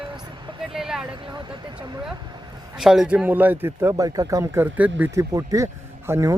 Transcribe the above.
व्यवस्थित पकडलेला अडकला होता, त्याच्यामुळं. शाळेची मुलं आहेत तिथं, बायका काम करते, भीतीपोटी हा नेऊन.